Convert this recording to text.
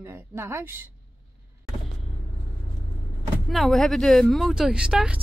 Naar huis. Nou, we hebben de motor gestart.